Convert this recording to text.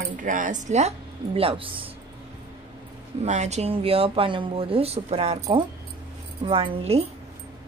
கான்ட்ராஸ்டில் blouse matching wear பண்ணும்போது சூப்பராக இருக்கும். ஒன்லி.